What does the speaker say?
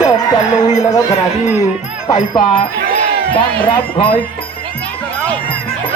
เริ่มจะลุยแล้วครับขณะที่ไฟฟ้า ตั้งรับคอย